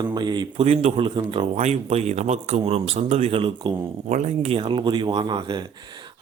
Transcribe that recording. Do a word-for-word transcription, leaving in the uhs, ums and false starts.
தன்மையை புரிந்து கொள்கின்ற வாய்ப்பை நமக்கும் நம் சந்ததிகளுக்கும் வழங்கி அருள் புரிவானாக.